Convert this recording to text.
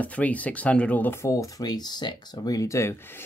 3600 or the 436. I really do.